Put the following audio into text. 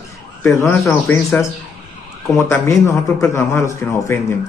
Perdona nuestras ofensas, como también nosotros perdonamos a los que nos ofenden.